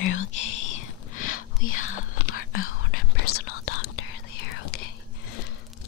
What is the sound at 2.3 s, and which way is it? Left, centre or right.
Whispering, left.